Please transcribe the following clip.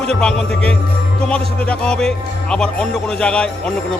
পুজোর প্রাঙ্গণ থেকে। তোমাদের সাথে দেখা হবে আবার অন্য কোনো জায়গায়, অন্য কোনো।